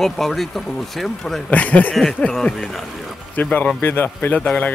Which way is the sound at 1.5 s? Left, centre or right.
Left.